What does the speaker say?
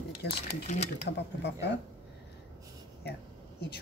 Just continue to top up the buffer. Yeah, each.